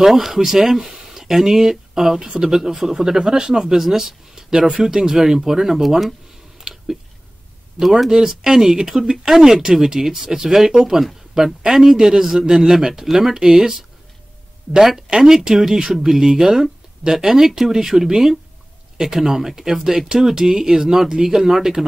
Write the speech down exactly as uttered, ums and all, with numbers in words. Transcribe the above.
So we say any uh, for the for, for the definition of business, there are a few things very important. Number one, we, the word there is any. It could be any activity. It's it's very open, but any there is then limit. Limit is that any activity should be legal, that any activity should be economic. If the activity is not legal, not economic,